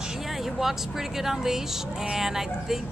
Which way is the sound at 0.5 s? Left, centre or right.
Centre.